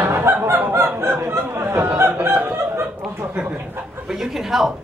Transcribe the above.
But you can help.